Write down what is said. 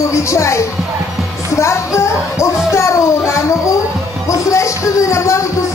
Обичай. Сватба от Старо Ораново, посрещане на младото.